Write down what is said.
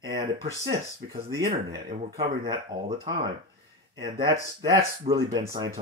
And it persists because of the internet, and we're covering that all the time. And that's really been Scientology.